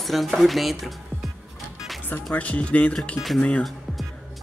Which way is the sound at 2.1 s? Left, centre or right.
Left.